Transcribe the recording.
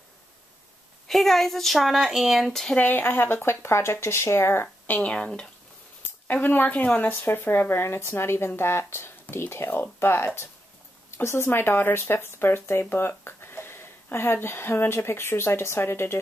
Hey guys, it's Shawna, and today I have a quick project to share, and I've been working on this for forever and it's not even that detailed, but this is my daughter's 5th birthday book. I had a bunch of pictures I decided to just